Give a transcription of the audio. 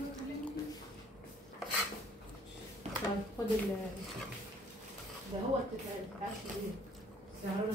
طيب خد ده هو تتعشى بيه.